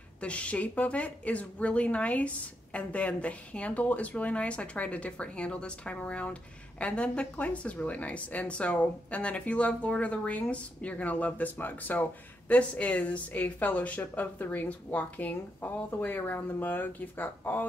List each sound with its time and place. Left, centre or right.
0.2 s speech: left